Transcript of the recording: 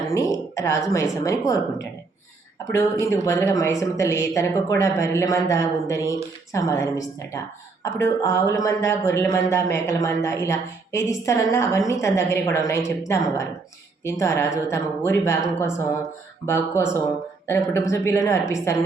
రాజు మైసమ్మని కోరుకుంటాడు. అప్పుడు ఇందుకు బదులుగా మైసమ్మ తల్లి తనకు కూడా బర్రెల మంద ఉందని సమాధానమిస్తుందట. అప్పుడు ఆవుల మంద, గొర్రెల మంద, మేకల మంద ఇలా ఏది ఇస్తానన్నా అవన్నీ తన దగ్గరే కూడా ఉన్నాయని చెప్తుంది అమ్మవారు. దీంతో ఆ రాజు తమ ఊరి బాగు కోసం తన కుటుంబ సభ్యులను అర్పిస్తానని.